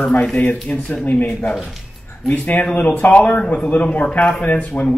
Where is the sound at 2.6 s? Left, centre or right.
Centre.